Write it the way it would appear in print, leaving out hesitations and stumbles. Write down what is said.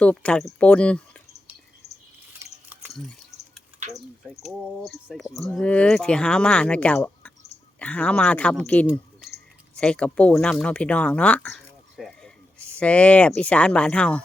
ซุป ถ้าป่น ป่นใส่กบ ใส่เขียด เออ ที่หามาเนาะเจ้า หามาทำกิน ใส่กะปูนำเนาะพี่น้องเนาะ แซ่บ แซ่บ อีสานบ้านเฮา